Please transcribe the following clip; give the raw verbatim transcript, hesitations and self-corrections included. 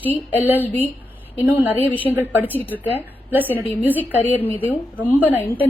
LLB, இன்னும் நிறைய விஷயங்கள் படிச்சுக்கிட்டு இருக்கேன். பிளஸ் என்னுடைய மியூசிக் கரியர் மீதும் ரொம்ப நான்.